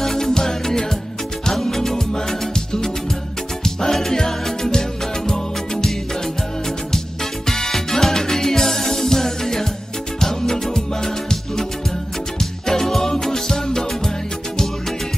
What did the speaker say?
Maria, au nanuma tu ga. Maria, meu nanuma dina ga. Maria, Maria, au nanuma tu ga. Yaloqu sa dau mai muri.